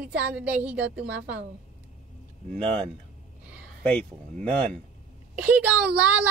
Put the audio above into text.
Times a day he go through my phone? None. Faithful. None. He gonna lie.